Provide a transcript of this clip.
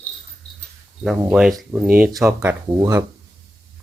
นักมวยรุ่นนี้ชอบกัดหูครับ